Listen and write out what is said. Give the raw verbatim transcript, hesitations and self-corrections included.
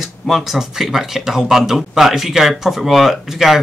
One, because I've pretty much kept the whole bundle. But if you go profit wise, if you go.